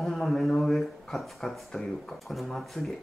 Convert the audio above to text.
ほんま目の上カツカツというか、このまつげ。